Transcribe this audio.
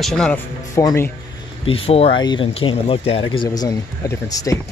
On it for me before I even came and looked at it because it was in a different state.